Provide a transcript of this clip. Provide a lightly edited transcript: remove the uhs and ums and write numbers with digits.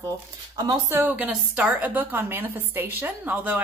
I'm also going to start a book on manifestation, although